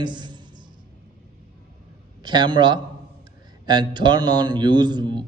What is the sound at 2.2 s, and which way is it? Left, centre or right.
A man's voice, centre.